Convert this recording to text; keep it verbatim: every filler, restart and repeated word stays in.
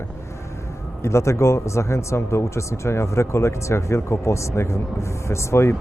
I dlatego zachęcam do uczestniczenia w rekolekcjach wielkopostnych w swojej